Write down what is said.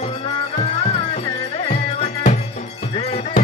जय देव जय.